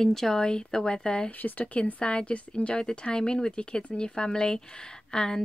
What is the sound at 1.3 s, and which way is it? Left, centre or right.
Speech, left.